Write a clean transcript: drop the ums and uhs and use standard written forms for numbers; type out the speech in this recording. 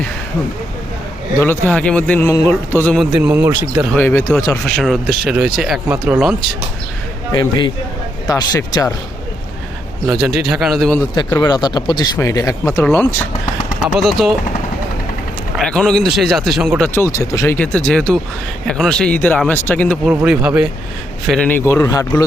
দৌলতখান হাকিমুদ্দিন মঙ্গল তজুমুদ্দিন মঙ্গল শিকদার হয়ে বেতুয়া চরফ্যাশনের উদ্দেশ্যে রয়েছে একমাত্র লঞ্চ এমভি তারশিপ 4। নৌযানটি ঢাকা নদীবন্দর ত্যাগ করবে রাত 8টা 25 মিনিটে, একমাত্র লঞ্চ। আপাতত এখনও কিন্তু সেই যাত্রী সংকটটা চলছে। তো সেই ক্ষেত্রে যেহেতু এখনও সেই ঈদের আমেজটা কিন্তু পুরোপুরিভাবে ফেরেনি, গরুর হাটগুলো।